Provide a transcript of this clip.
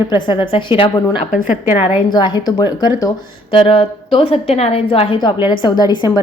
प्रसादाचा शिरा बनवून आपण सत्यनारायण जो आहे तो करतो. तर तो सत्यनारायण जो आहे तो आपल्याला 14 डिसेंबर.